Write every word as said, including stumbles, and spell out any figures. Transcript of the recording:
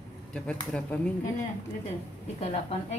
Dapat berapa minggu? Ini gitu, tiga puluh delapan. Eh.